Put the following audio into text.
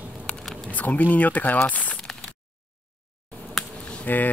コンビニによって買えます。